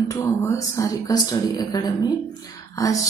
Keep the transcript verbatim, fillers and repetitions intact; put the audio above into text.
To our Sarika Study Academy. आज.